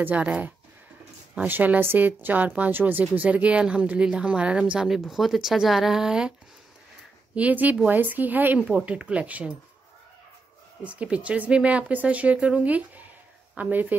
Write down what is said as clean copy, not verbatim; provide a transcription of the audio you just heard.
जा रहा है। माशाल्लाह से 4-5 रोज़े गुजर गए, अल्हम्दुलिल्लाह हमारा रमज़ान भी बहुत अच्छा जा रहा है। ये जी बॉयज़ की है इम्पोर्टेड कलेक्शन, इसकी पिक्चर्स भी मैं आपके साथ शेयर करूँगी। आप मेरे।